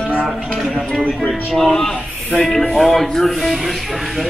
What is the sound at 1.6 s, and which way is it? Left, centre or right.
Speech, centre.